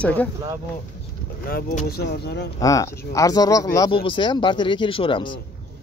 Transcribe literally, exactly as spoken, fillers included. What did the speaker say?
Aka? Labo Labo bo'lsa arzonroq. Ha, arzonroq Labo bo'lsa ham barterga kelishaveramiz.